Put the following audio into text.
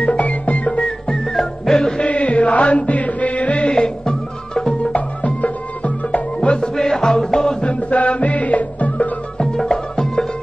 من الخير عندي خيرين وصفيحة وزوز مسامير.